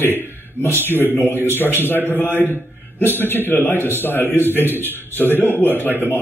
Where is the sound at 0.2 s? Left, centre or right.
Left.